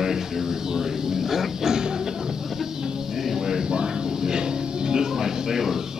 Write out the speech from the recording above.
Everywhere he went. Anyway, Barnacle Bill. This is my sailor song.